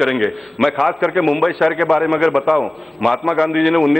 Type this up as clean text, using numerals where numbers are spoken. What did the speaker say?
करेंगे। मैं खास करके मुंबई शहर के बारे में अगर बताऊं, महात्मा गांधी जी ने